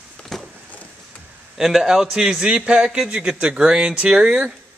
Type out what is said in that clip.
In the LTZ package, you get the gray interior.